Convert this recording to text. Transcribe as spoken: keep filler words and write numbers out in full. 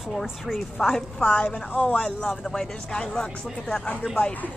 Four three five five, and oh, I love the way this guy looks. Look at that underbite.